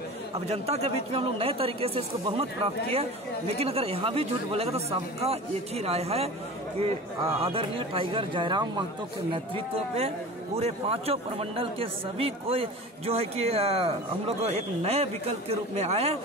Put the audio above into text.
अब जनता के बीच में हम लोग नए तरीके से इसको बहुमत प्राप्त किया, लेकिन अगर यहाँ भी झूठ बोलेगा तो सबका एक ही राय है कि आदरणीय टाइगर जयराम महतो के नेतृत्व पे पूरे पांचों प्रमंडल के सभी कोई जो है कि हम लोग एक नए विकल्प के रूप में आए।